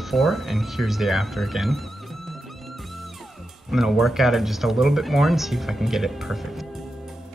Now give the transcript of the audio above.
Before, and here's the after again. I'm going to work at it just a little bit more and see if I can get it perfect.